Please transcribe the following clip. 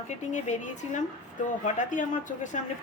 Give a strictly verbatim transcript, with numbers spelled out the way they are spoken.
মার্কেটিংয়ে বেরিয়েছিলাম, তো হঠাৎই আমার চোখের সামনে।